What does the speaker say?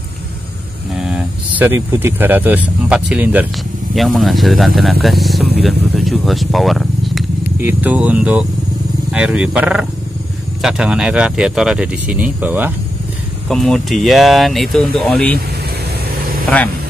Nah, 1300 4 silinder yang menghasilkan tenaga 97 horsepower. Itu untuk air wiper, cadangan air radiator ada di sini bawah. Kemudian itu untuk oli rem.